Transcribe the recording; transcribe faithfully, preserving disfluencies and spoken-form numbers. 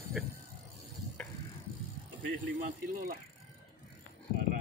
Lebih lima kilo lah.